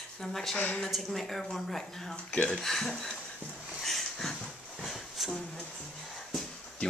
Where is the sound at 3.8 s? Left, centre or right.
Centre.